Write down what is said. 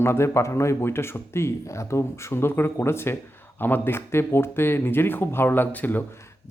ওনাদের পাঠানো এই বইটা সত্যিই এত সুন্দর করে করেছে, আমার দেখতে পড়তে নিজেরই খুব ভালো লাগছিল।